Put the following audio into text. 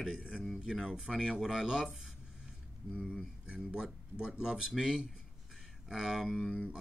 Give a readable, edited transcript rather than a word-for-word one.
And, you know, finding out what I love and what loves me.